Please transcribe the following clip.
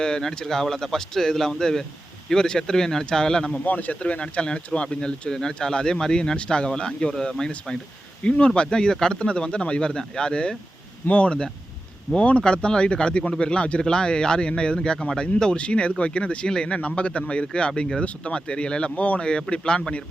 நடிச்சிருக்கா அவளை. அந்த ஃபஸ்ட்டு இதில் வந்து இவர் செத்துருவேன்னு நினச்சாகல, நம்ம மோகன் செத்துருவேன் நினச்சாலும் நினச்சிருவோம் அப்படின்னு சொல்லி நினச்சால அதே மாதிரி நினச்சிட்டாகவல. அங்கே ஒரு மைனஸ் பாயிண்ட். இன்னொன்று பார்த்தா இதை கடத்துனது வந்து நம்ம இவர் தான். யார்? மோகன் தான். மோகன் கடத்தினாலும் ரைட்டு கடத்தி கொண்டு போயிருக்கலாம், வச்சிருக்கலாம், யாரும் என்ன ஏதுன்னு கேட்க மாட்டாங்க. இந்த ஒரு சீனை எதுக்கு வைக்கணும், இந்த சீனில் என்ன நம்பகத்தன்மை இருக்குது அப்படிங்கிறது சுத்தமாக தெரியலை. இல்லை மோகன் எப்படி பிளான் பண்ணியிருப்பான்.